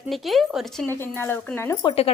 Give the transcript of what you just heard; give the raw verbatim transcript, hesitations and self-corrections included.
சட்னிக்கு ஒரு சின்ன கிண்ண அளவுக்கு நான் பொட்டுக்கடலை.